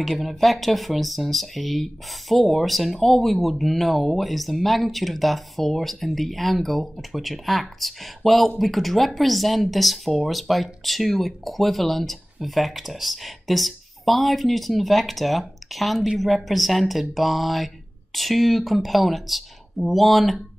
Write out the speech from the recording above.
Given a vector, for instance, a force, and all we would know is the magnitude of that force and the angle at which it acts. Well, we could represent this force by two equivalent vectors. This 5 Newton vector can be represented by two components, one